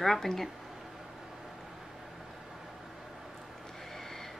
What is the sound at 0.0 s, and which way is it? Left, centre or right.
Speech, centre.